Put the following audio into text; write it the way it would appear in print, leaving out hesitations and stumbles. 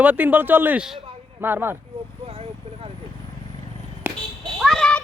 এবার 3 বল 40। মার মার।